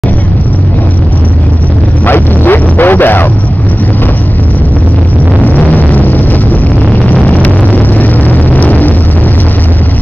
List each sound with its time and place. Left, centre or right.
2.0 s dog: left
5.4 s music: left
7.2 s vehicle: left